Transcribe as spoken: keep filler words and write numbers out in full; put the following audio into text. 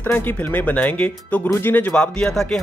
तरह की फिल्में बनाएंगे, तो गुरुजी ने जवाब दिया था कि।